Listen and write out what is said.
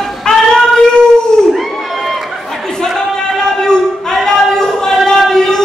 I love you. Akisema I love you, I love you, I love you.